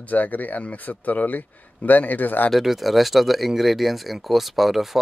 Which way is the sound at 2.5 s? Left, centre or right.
Centre.